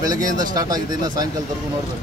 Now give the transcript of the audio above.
ಬೆಳಗ್ಗೆಯಿಂದ ಸ್ಟಾರ್ಟ್ ಆಗಿದೆ, ಇನ್ನು ಸಾಯಂಕಾಲದವರೆಗೂ ನೋಡಬೇಕು.